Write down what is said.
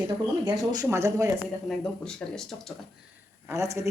এটা করবো না, গ্যাস অবশ্য মাজা ধোয়াই আছে, দেখুন একদম পরিষ্কার গ্যাস, চকচকা। আর আজকে।